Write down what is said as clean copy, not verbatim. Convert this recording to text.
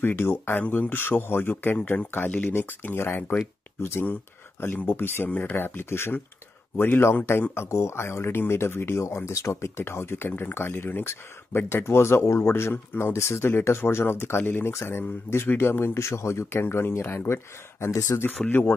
Video, I am going to show how you can run Kali Linux in your Android using a LimboPC emulator application. Very long time ago, I already made a video on this topic that how you can run Kali Linux, but that was the old version. Now this is the latest version of the Kali Linux, and in this video I'm going to show how you can run in your Android, and this is the fully